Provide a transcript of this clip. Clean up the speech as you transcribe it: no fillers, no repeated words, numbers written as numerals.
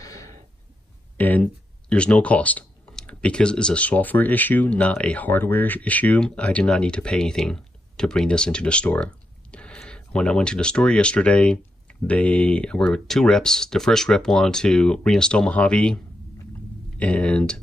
And there's no cost. Because it's a software issue, not a hardware issue, I did not need to pay anything to bring this into the store. When I went to the store yesterday, they were with two reps. The first rep wanted to reinstall Mojave, and